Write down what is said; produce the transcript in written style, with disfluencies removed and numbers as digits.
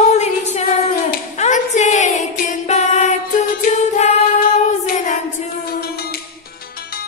Holding each other, I'm taken back to 2002.